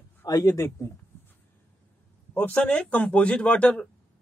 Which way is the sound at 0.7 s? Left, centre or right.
Left.